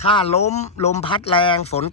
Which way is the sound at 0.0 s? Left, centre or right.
Centre.